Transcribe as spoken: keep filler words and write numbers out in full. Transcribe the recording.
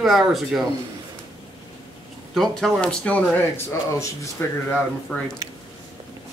Hours ago. Don't tell her I'm stealing her eggs. Uh-oh, she just figured it out, I'm afraid.